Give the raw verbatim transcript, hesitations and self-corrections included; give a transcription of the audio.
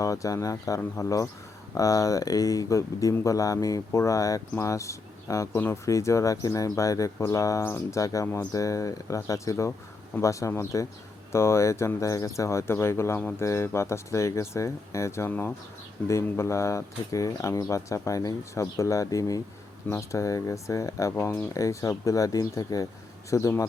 পাওয়া যায় না। কারণ হলো এই ডিমগুলা আমি পুরা এক মাস কোনো ফ্রিজও রাখি নাই, বাইরে খোলা জায়গার মধ্যে রাখা ছিল বাসার মধ্যে। তো এর জন্য দেখা গেছে হয়তো বা এগুলোর মধ্যে বাতাস লেগে গেছে, এর জন্য ডিমগুলা থেকে আমি বাচ্চা পাইনি, সবগুলা ডিমই নষ্ট হয়ে গেছে। এবং এই সবগুলা ডিম থেকে শুধুমাত্র।